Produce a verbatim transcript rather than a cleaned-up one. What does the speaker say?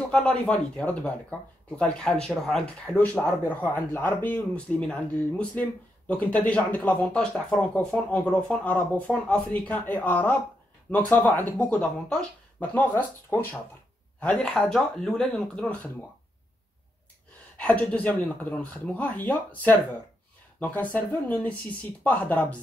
تلقى la rivalité، رد بالك، تلقى الكحالش يروحوا عند الكحلوش، العربي يروحوا عند العربي، والمسلمين عند المسلم. Donc انت déjà عندك l'avantage تاع francophone، anglophone، arabophone، africain et arabe، donc ça va، عندك beaucoup d'avantages. Maintenant reste تكون شاطر. هذه الحاجة الأولى اللي نقدروا نخدموها. الحاجة ال deuxième اللي نقدروا نخدموها هي serveur. Donc un serveur ne nécessite pas هضره.